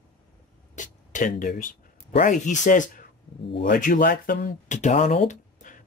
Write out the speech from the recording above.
Tenders. Right, he says, would you like them, Donald?